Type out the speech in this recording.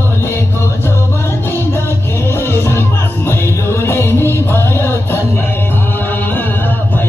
लेको जोबन दिँदाखेरि मैलुरे नि भयो।